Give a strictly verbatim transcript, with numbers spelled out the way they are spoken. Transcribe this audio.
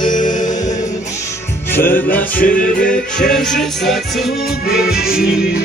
Że dla ciebie księżyc tak cudnie lśni.